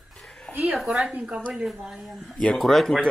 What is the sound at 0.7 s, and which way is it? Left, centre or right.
Speech, centre.